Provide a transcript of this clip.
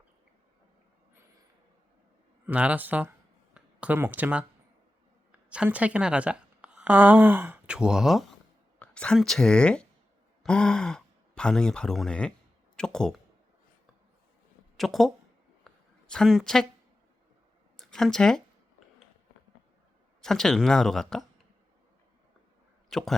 알았어. 그럼 먹지 마. 산책이나 가자. 아, 좋아? 산책? 아, 반응이 바로 오네. 쪼코. 쪼코? 산책? 산책? 산책 응아하러 갈까? 쪼코야.